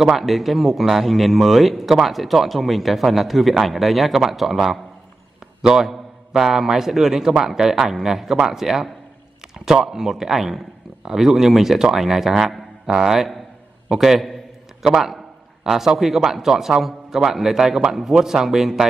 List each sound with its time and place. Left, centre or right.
0.0 s a man's voice: centre